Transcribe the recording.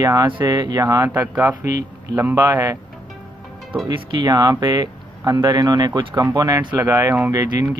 यहाँ से यहाँ तक काफ़ी लंबा है, तो इसकी यहाँ पे अंदर इन्होंने कुछ कंपोनेंट्स लगाए होंगे जिनकी।